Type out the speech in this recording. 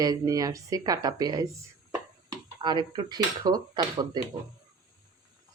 পেঁয়াজ নিয়ে আসছি, কাটা পেঁয়াজ। আর একটু ঠিক হোক, তারপর দেব।